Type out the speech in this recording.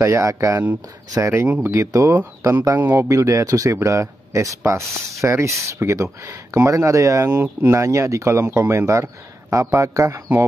Saya akan sharing begitu tentang mobil Daihatsu Zebra Espass series begitu. Kemarin ada yang nanya di kolom komentar, apakah